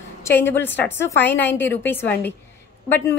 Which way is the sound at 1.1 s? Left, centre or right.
Left.